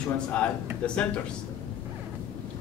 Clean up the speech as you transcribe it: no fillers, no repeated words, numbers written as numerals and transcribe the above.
Ones are the centers.